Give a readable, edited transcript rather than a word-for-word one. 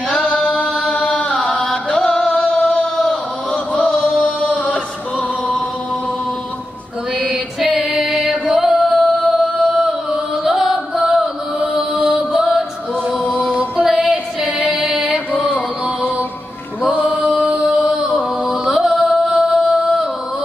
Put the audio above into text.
На дорожку кличе голуб голубочку, кличе голуб.